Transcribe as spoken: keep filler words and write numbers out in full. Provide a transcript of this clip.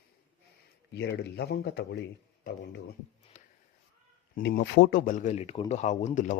ಎರಡು ಲವಂಗ ತಗೊಳ್ಳಿ. ತಗೊಂಡು ನಿಮ್ಮ ಫೋಟೋ ಬಲಗೈಲಿ ಇಟ್ಕೊಂಡು ಆ ಒಂದು ಲವಂಗ.